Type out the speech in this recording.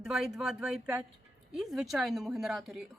2,2, 2,5 і звичайному генераторі.